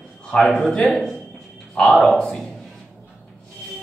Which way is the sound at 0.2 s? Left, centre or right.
Centre.